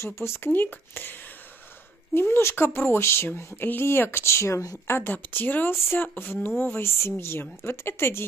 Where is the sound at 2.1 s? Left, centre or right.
Left.